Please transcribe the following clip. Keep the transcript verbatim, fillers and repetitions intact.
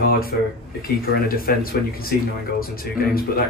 Hard for a keeper and a defence when you concede nine goals in two games, but that.